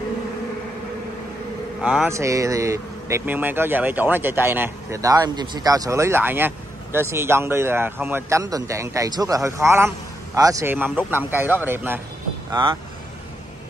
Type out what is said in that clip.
Đó, xe thì đẹp miên man, có vài ba chỗ nó chày chày nè, thì đó em sẽ cho xử lý lại nha. Cho xe dân đi là không tránh tình trạng trầy xước là hơi khó lắm. Đó, xe mâm đúc 5 cây rất là đẹp nè. Đó.